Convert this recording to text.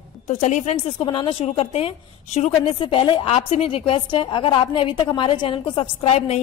तो चलिए फ्रेंड्स, इसको बनाना शुरू करते हैं। शुरू करने से पहले आपसे मेरी रिक्वेस्ट है, अगर आपने अभी तक हमारे चैनल को सब्सक्राइब नहीं